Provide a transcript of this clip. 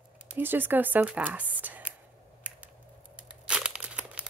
These just go so fast.